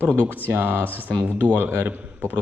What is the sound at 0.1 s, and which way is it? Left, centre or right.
Speech, right.